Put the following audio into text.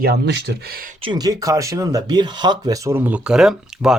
Yanlıştır. Çünkü karşının da bir hak ve sorumlulukları var.